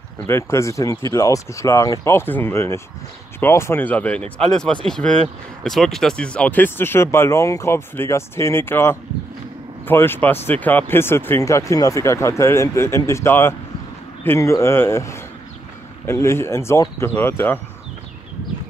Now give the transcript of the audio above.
Den Weltpräsidententitel ausgeschlagen. Ich brauche diesen Müll nicht. Ich brauche von dieser Welt nichts. Alles, was ich will, ist wirklich, dass dieses autistische Ballonkopf, Legastheniker, Vollspastiker, Pissetrinker, Kinderfickerkartell endlich dahin endlich entsorgt gehört, ja.